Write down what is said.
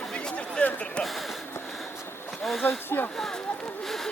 Бегите в центр. А зачем?